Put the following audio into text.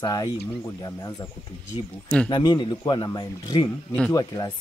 Saa hii Mungu ndiye ameanza kutujibu. Na mimi nilikuwa na my dream nikiwa class.